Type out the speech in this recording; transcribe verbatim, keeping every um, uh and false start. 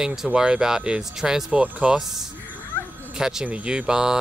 Thing to worry about is transport costs, catching the U-Bahn.